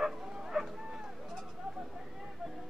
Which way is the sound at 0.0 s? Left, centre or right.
Centre.